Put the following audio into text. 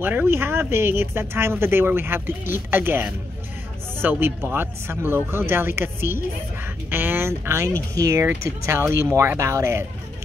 What are we having? It's that time of the day where we have to eat again. So we bought some local delicacies and I'm here to tell you more about it.